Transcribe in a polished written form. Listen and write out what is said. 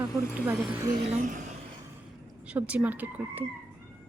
তারপর একটু বাজারের দিকে গেলাম সবজি মার্কেট করতে।